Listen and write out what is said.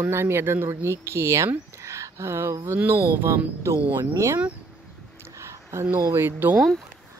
На Медном руднике, в новом доме. Новый дом.